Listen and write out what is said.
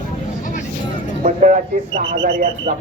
मंडळाचे 6,000 यात.